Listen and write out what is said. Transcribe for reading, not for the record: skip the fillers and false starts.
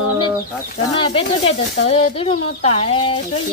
Cái này bé tôi để từ từ tôi nó tải.